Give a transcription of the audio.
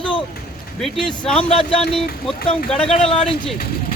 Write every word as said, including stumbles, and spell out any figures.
British సామ్రాజ్యాన్ని మొత్తం గడగడలాడించి.